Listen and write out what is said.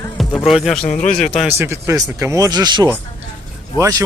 Доброго дня, шановні друзі, вітаємо всім підписникам. Отже, що? Бачимо.